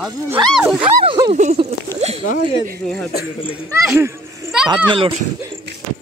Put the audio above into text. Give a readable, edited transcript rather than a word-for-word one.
कहाँ गए तुम हाथ में लोटा लेके? हाथ में लोटा।